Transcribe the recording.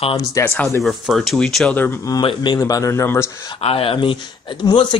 That's how they refer to each other, mainly by their numbers. I mean, once they